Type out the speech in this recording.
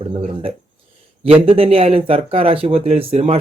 പ്പെടുന്നവരുണ്ട്. എന്തു തന്നെയായാലും സർക്കാർ ആശുപത്രിയിൽ സിനിമാ.